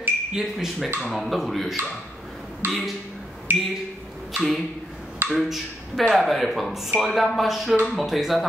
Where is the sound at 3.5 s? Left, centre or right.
Right.